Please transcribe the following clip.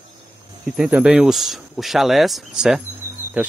E tem também os chalés, certo? Tem o